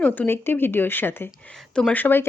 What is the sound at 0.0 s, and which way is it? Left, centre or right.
A woman's voice, left.